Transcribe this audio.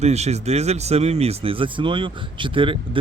1.6 дизель, семимісний, за ціною 4.